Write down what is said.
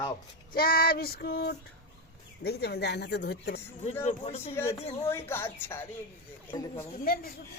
চা বিস্কুট দেখি আমি ডান হাতে ধরতে ধরবে, ফটো তুলবে। ওই গাছ ছাড়িয়ে দিতে। নেন বিস্কুট।